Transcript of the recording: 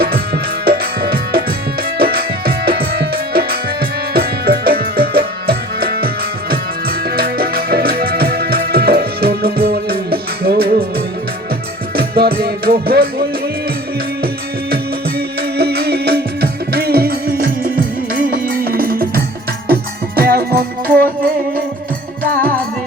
শোন বলি সই তরে বহলি, কেমন করে তারে।